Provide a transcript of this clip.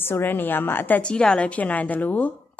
ဆိုတဲ့နေရာမှာအသက်ကြီးတာလည်းဖြစ်နိုင်တယ်လို့။